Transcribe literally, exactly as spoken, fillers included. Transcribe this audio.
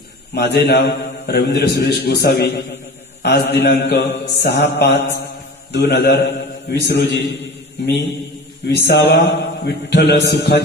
माझे नाव रवींद्र सुरेश गोसावी. आज दिनांक सहा पाच दोन हजार वीस रोजी मी विसावा विठ्ठल सुखा.